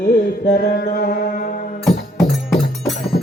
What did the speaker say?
ಶರಣ.